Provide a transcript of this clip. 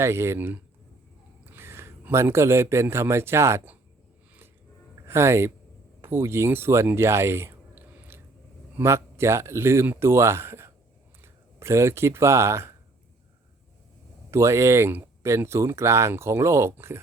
ได้เห็น มันก็เลยเป็นธรรมชาติ ให้ผู้หญิงส่วนใหญ่ มักจะลืมตัว เผลอคิดว่า ตัวเองเป็นศูนย์กลางของโลก